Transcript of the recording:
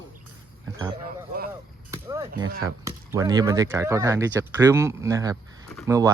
นะครับ เนี่ยครับ วันนี้บรรยากาศค่อนข้างที่จะครึ้มนะครับ เมื่อวาน